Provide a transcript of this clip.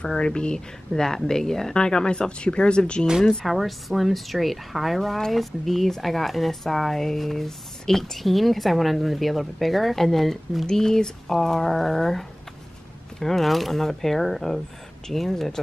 For her to be that big yet. And I got myself two pairs of jeans, Power Slim Straight High Rise. These I got in a size 18 because I wanted them to be a little bit bigger. And then these are, I don't know, another pair of jeans. It